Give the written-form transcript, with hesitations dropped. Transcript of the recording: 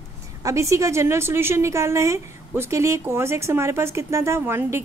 अब इसी का जनरल सोल्यूशन निकालना है, उसके लिए cos x हमारे पास कितना था?